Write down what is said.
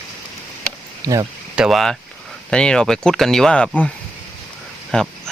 นะครับแต่ว่าตอนนี้เราไปกุดกันดีว่าครับ ครับ